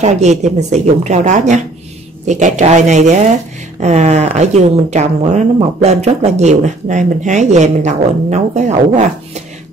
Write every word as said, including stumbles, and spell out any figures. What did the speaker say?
Rau gì thì mình sử dụng rau đó nha. Thì cái trời này để à, ở vườn mình trồng nó mọc lên rất là nhiều nè. Nay mình hái về mình lẩu nấu cái lẩu qua.